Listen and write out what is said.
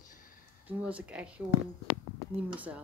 Toen was ik echt gewoon niet mezelf.